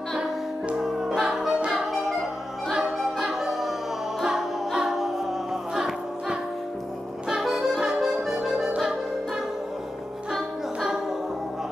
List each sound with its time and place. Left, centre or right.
0.7 s music: centre
7.2 s music: centre
10.3 s music: centre